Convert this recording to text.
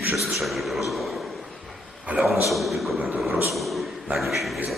Przestrzeni do rozwoju. Ale one sobie tylko będą rosły, na nich się nie